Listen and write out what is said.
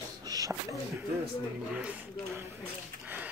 Shopping. Get this, and you can get.